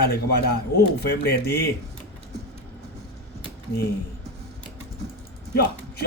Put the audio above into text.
เลยก็ว่าได้ โอ้ frame rate ดี นี่ ย่อ